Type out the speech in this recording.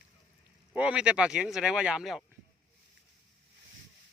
โอ้ มีแต่ปลาเข็ง แสดงว่ายามแล้ว